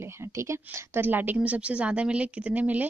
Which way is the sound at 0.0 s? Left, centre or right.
Right.